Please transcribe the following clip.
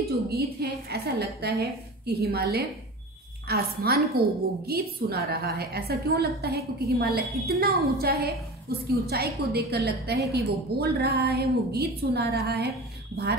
जो गीत हैं, ऐसा लगता है कि हिमालय आसमान को वो गीत सुना रहा है। ऐसा क्यों लगता है? क्योंकि हिमालय इतना ऊंचा है, उसकी ऊंचाई को देखकर लगता है कि वो बोल रहा है, वो गीत सुना रहा है। भारत।